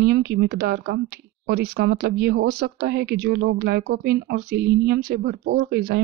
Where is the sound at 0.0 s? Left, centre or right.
Right.